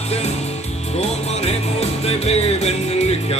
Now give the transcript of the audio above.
Går man hemåt, det blev en lyckad.